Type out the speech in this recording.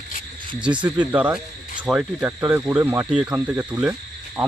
জেসিবির দ্বারা 6টি ট্র্যাক্টরে করে মাটি এখান থেকে তুলে।